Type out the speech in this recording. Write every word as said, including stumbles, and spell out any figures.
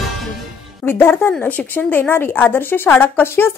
विद्यार्थ्यांना शिक्षण देणारी आदर्श शाळा कशी.